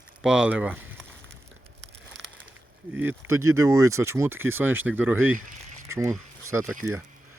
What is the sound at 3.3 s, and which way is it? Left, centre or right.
Speech, centre.